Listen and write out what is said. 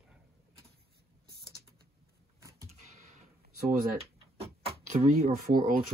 So what was that? 3 or 4 ultra